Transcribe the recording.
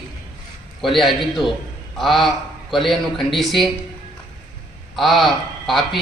ಕೊಲೆಯಾಗಿದ್ದು, ಆ ಕೊಲೆಯನ್ನು ಖಂಡಿಸಿ ಆ ಪಾಪಿ.